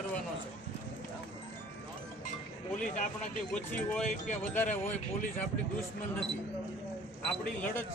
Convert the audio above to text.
કરવાનો છે. પોલીસ આપણાથી ઓછી હોય કે વધારે હોય, પોલીસ આપણી દુશ્મન નથી. આપણી લડત.